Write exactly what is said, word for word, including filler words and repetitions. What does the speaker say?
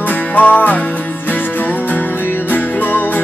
Park is just only the glow.